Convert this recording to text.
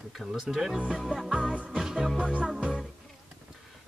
You can listen to it.